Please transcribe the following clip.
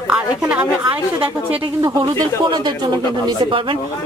আর এখানে আমি আরেকটা দেখাচ্ছি, এটা কিন্তু হলুদের কোণেদের জন্য কিন্তু নিতে পারবেন।